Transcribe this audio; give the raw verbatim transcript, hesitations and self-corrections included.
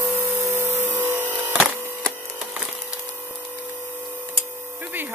Hyvin.